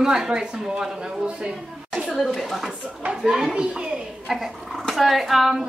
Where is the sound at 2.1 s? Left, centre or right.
Centre.